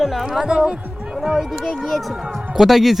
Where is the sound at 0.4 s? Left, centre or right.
Right.